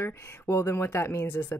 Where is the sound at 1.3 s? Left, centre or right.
Left.